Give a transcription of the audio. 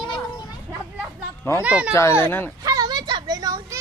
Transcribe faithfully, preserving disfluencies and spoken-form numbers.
น้องตกใจเลยนั่น ถ้าเราไม่จับเลยน้อง